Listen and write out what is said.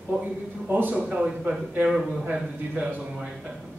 It will also tell it, but error will have the details on why it happened.